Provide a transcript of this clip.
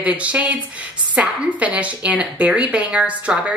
Vividshades Satin Finish in Berry Banger, Strawberry